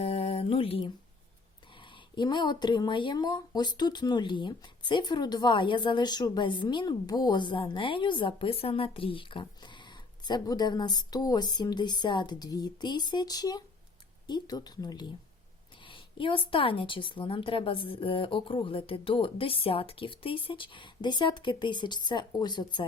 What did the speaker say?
Нулі. І ми отримаємо ось тут нулі. Цифру 2 я залишу без змін, бо за нею записана трійка. Це буде в нас 172 тисячі і тут нулі. І останнє число нам треба округлити до десятків тисяч. Десятки тисяч – це ось оце.